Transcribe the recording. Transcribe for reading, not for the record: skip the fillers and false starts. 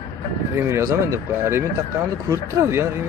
Remen yozaman deb qo'yadi. Remen taqqanimni ko'rib turadi, yana remen.